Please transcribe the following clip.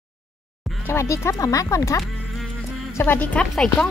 สวัสดีครับหมาม่าก่อนครับ สวัสดีครับใส่กล้อง